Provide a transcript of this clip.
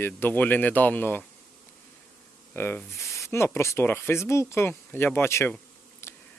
Доволі недавно на просторах Фейсбуку я бачив.